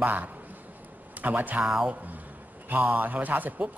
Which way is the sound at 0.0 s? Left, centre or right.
Right.